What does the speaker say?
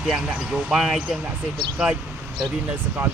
ទាំងអ្នកនយោបាយទាំងអ្នកសេដ្ឋកិច្ចទៅរៀននៅសាកល។